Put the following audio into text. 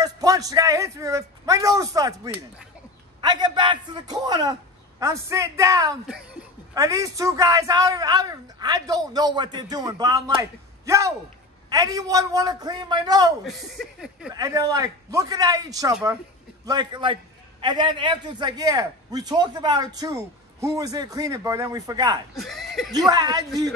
First punch the guy hits me with, my nose starts bleeding. I get back to the corner, I'm sitting down, and these two guys, I don't know what they're doing, but I'm like, yo, anyone want to clean my nose? And they're like looking at each other, like, and then after it's like, yeah, we talked about it too. Who was there cleaning, but then we forgot. You.